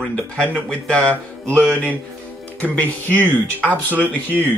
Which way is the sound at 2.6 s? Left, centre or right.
Left.